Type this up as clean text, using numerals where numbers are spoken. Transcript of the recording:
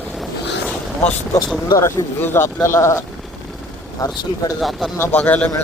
मस्त सुंदर अशी व्ह्यूज आपल्याला हर्सुलकडे जाताना बघायला मिळतात.